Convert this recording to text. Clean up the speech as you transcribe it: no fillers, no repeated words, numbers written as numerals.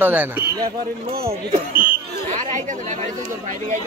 যায় না।